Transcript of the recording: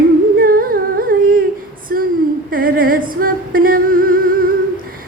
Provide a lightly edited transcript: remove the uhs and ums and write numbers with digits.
കണ്ണായി സുന്ദര സ്വപ്നം.